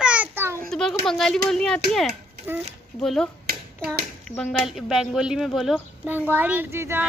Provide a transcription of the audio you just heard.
तुम्हारे को बंगाली बोलनी आती है? बोलो। क्या? बंगाली, बंगाली में बोलो। बंगाली।